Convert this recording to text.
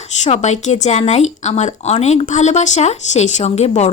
সবাইকে জানাই আমার অনেক ভালোবাসা, সেই সঙ্গে বড়।